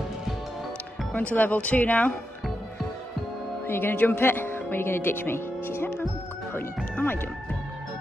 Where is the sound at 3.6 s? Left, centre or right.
Left.